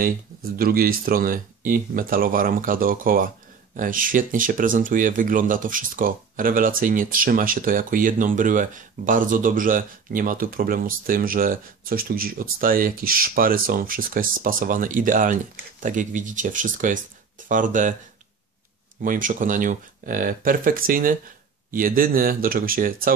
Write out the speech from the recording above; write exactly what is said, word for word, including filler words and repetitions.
Z drugiej strony i metalowa ramka dookoła. Świetnie się prezentuje, wygląda to wszystko rewelacyjnie, trzyma się to jako jedną bryłę bardzo dobrze, nie ma tu problemu z tym, że coś tu gdzieś odstaje, jakieś szpary są, wszystko jest spasowane idealnie. Tak jak widzicie, wszystko jest twarde, w moim przekonaniu perfekcyjne. Jedyne, do czego się cały